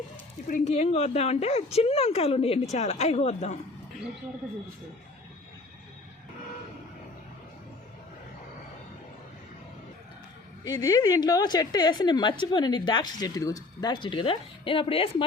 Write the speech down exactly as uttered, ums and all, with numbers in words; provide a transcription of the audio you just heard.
ఇప్పుడు ఇంకేం కోద్దామంటే చిన్న వంకాయలు ఉన్నాయండి చాలా, అవి కోద్దాం. ఇది దీంట్లో చెట్టు వేసి నేను మర్చిపోనండి. ద్రాక్ష చెట్టు, ఇది ద్రాక్ష చెట్టు కదా, నేను అప్పుడు వేసి.